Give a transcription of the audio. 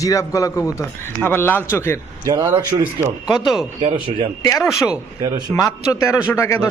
Giraffe গলা কবুতর, আবার লাল চোখের। যান, আর 100 ডিসকাউন্ট। কত? 1300 যান। 1300? 1300। মাত্র 1300 টাকা।